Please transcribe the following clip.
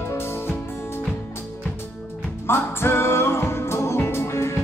My tumble.